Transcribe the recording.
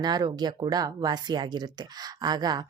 ಅನಾರೋಗ್ಯ ಕೂಡ ವಾಸಿಯಾಗಿರುತ್ತೆ. ಆಗ.